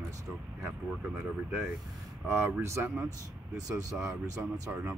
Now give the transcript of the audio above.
I still have to work on that every day. Resentments. This is resentments are